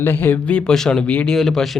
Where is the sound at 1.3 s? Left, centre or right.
Centre.